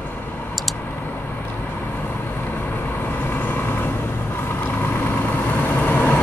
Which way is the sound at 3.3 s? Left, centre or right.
Left.